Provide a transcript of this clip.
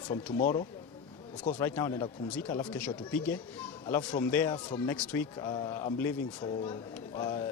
From tomorrow, of course, right now naenda kupumzika, alafu kesho tupige, alafu from there, from next week, I'm leaving for